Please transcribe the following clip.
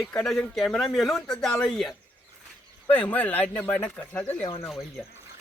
કદાચ કેમેરા મેલું ને તો ચાલે યાર, પણ એમાં લાઇટ ને બાઇટ ને કસા તો લેવાના હોય યાર.